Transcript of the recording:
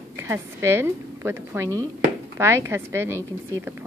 Cuspid with a pointy, bicuspid, and you can see the